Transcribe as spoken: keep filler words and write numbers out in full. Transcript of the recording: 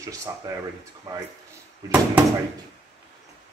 Just sat there ready to come out. We're just gonna take